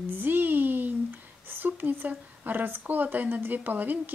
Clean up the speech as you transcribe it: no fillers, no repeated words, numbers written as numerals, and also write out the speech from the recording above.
Дзинь! Супница, расколотая на две половинки.